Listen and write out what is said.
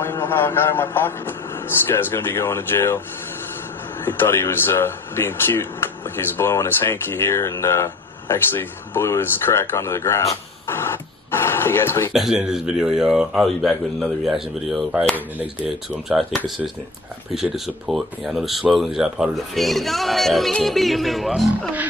I don't even know how I got it in my pocket. This guy's gonna be going to jail. He thought he was being cute, like he's blowing his hanky here, and actually blew his crack onto the ground. Hey guys, that's the end of this video, y'all. I'll be back with another reaction video probably in the next day or two. I'm trying to stay consistent. I appreciate the support. Yeah, I know the slogan is y'all part of the family. Don't let me be.